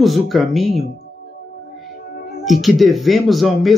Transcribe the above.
O caminho e que devemos ao mesmo